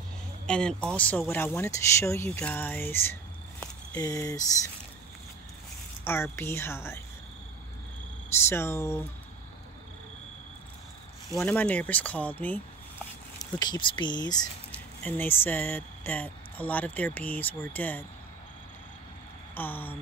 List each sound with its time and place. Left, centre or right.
0.5 s speech: centre
6.0 s speech: centre
8.5 s speech: centre
11.3 s speech: centre
13.4 s speech: centre
19.5 s speech: centre